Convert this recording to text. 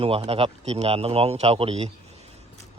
นัวนะครับ ทีมงานน้องๆชาวเกาหลี